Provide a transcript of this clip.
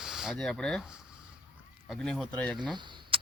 આજે આપણે અગ્નિહોત્ર યજ્ઞ.